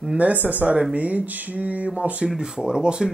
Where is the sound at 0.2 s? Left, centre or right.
Right.